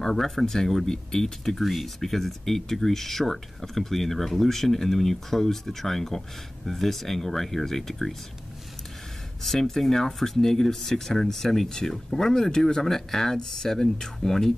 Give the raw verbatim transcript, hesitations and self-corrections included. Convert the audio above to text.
Our reference angle would be eight degrees because it's eight degrees short of completing the revolution, and then when you close the triangle, this angle right here is eight degrees. Same thing now for negative six hundred seventy-two. But what I'm gonna do is I'm gonna add seven twenty.